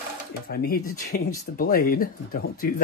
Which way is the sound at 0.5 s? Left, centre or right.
Left.